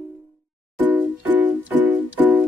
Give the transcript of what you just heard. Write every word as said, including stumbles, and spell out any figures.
(no speech)